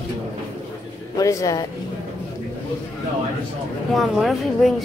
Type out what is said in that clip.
What is that? Mom, what if we bring